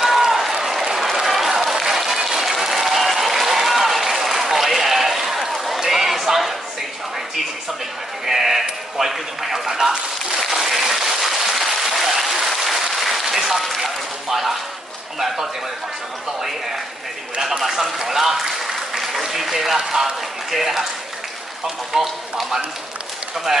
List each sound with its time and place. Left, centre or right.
0.5 s applause: centre
8.3 s a sound: centre
10.5 s applause: centre
13.8 s a sound: centre
17.4 s speech: centre
21.9 s speech: centre
23.5 s speech: centre